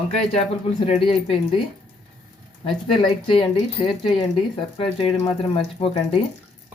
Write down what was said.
వంకాయ చేపల పులుసు రెడీ అయిపోయింది. నచ్చితే లైక్ చేయండి, షేర్ చేయండి, సబ్స్క్రైబ్ చేయడం మాత్రం మర్చిపోకండి.